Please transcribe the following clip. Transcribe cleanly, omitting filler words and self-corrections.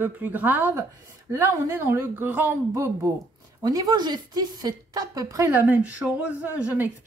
Plus grave. Là, on est dans le grand bobo. Au niveau justice, c'est à peu près la même chose. Je m'explique.